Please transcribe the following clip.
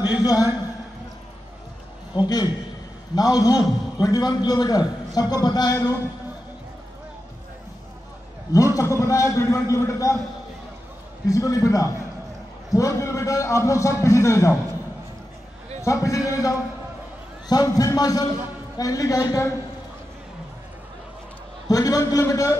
Raise your hand. Okay. Now route 21 kilometer. सबको पता है रूट? रूट सबको पता है 21 किलोमीटर का? किसी को नहीं पता? 4 किलोमीटर आप लोग सब पीछे चले जाओ, सब पीछे चले जाओ। सब field marshal kindly guide them. 21 kilometer.